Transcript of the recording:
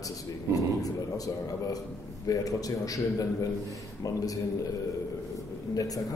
Deswegen, das muss ich vielleicht auch sagen. Aber es wäre ja trotzdem auch schön, wenn man ein bisschen Netzwerk hat.